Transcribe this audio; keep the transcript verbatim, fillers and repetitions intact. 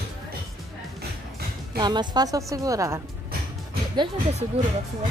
Não, é mais fácil eu segurar. Deixa que eu seguro, você vai.